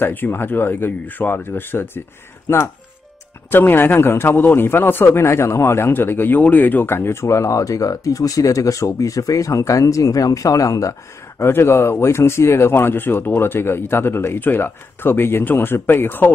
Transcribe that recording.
载具嘛，它就要一个雨刷的这个设计。那正面来看可能差不多，你翻到侧边来讲的话，两者的一个优劣就感觉出来了啊。这个地出系列这个手臂是非常干净、非常漂亮的，而这个围城系列的话呢，就是有多了这个一大堆的累赘了。特别严重的是背后。